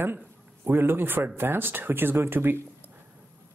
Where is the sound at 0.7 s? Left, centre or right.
Right.